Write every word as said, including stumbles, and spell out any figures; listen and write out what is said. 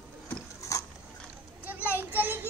जब लाइट चलेगी।